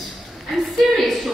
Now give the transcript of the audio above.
I'm serious.